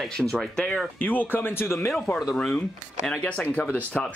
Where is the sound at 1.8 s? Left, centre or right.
Centre.